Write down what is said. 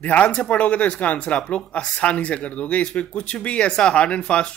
ध्यान से पढ़ोगे तो इसका आंसर आप लोग आसानी से कर दोगे। इसमें कुछ भी ऐसा hard and fast.